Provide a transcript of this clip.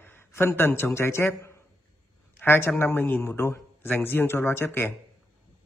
Phân tần chống cháy chép 250.000 một đôi, dành riêng cho loa chép kèn.